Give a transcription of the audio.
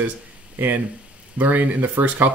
And learning in the first couple.